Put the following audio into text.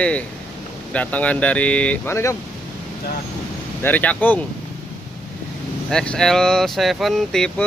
Datangan dari mana, Jom? Dari Cakung. XL7 tipe